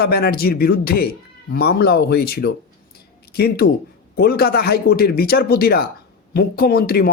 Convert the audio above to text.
ব্যানার্জির বিরুদ্ধে মামলাও হয়েছিল। কিন্তু কলকাতা হাইকোর্টের বিচারপতিরা মুখ্যমন্ত্রী।